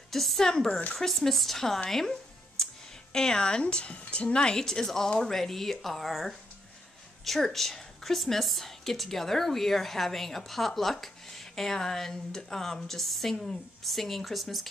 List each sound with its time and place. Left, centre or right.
0.1 s a woman's voice: centre
7.2 s a woman's voice: centre